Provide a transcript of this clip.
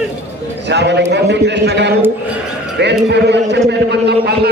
శావలి గోపీకృష్ణ గారు, వేల్పూరు, అచ్చంపేట మండలం, పల్నాడు.